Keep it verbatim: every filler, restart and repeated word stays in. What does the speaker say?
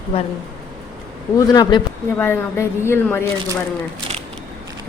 பாருங்க, ஊதுனா அப்படியே இங்கே பாருங்க, அப்படியே ரியல் மாதிரியே இருக்குது பாருங்க.